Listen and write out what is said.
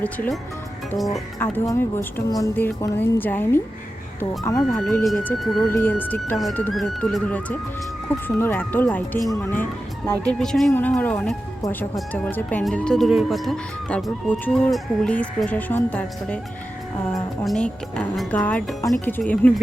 করেছিল। তো আদৌ আমি বৈষ্ণব মন্দির কোনোদিন যাইনি, তো আমার ভালোই লেগেছে। পুরো রিয়েলস্টিকটা হয়তো তুলে ধরেছে, খুব সুন্দর। এত লাইটিং, মানে লাইটের পেছনেই মনে হয় অনেক পয়সা খরচা করেছে। প্যান্ডেল তো দূরের কথা, তারপর প্রচুর পুলিশ প্রশাসন, তারপরে অনেক গার্ড, অনেক কিছু এমনি।